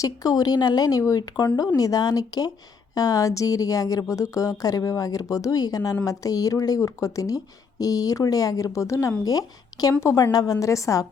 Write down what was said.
ಚಿಕ್ಕ ಉರಿನಲ್ಲೇ ನೀವು ಇಟ್ಕೊಂಡು ನಿಧಾನಕ್ಕೆ ಜೀರಿಗೆ ಆಗಿರ್ಬೋದು, ಕರಿಬೇವು ಆಗಿರ್ಬೋದು. ಈಗ ನಾನು ಮತ್ತೆ ಈರುಳ್ಳಿ ಹುರ್ಕೋತೀನಿ. ಈ ಈರುಳ್ಳಿ ಆಗಿರ್ಬೋದು ನಮಗೆ ಕೆಂಪು ಬಣ್ಣ ಬಂದರೆ ಸಾಕು.